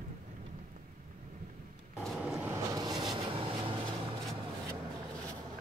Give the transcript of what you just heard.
(no speech)